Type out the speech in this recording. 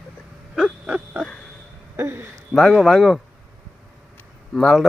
ভাঙো ভাঙো মালটা।